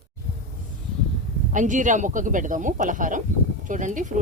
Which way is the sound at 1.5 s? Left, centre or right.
Right.